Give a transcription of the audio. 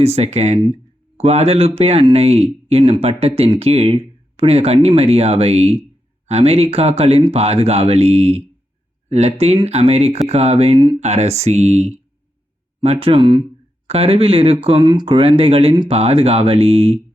II குவாதலுப்பே அன்னை என்னும் பட்டத்தின் கீழ் புனித கன்னிமரியாவை அமெரிக்காக்களின் பாதுகாவலி, லத்தீன் அமெரிக்காவின் அரசி மற்றும் கருவில் இருக்கும் குழந்தைகளின் பாதுகாவலி.